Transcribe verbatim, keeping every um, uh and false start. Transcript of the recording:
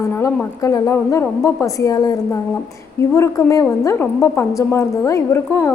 அதனால் மக்கள் எல்லாம் வந்து ரொம்ப பசியால் இருந்தாங்களாம். இவருக்குமே வந்து ரொம்ப பஞ்சமாக இருந்ததாம். இவருக்கும்.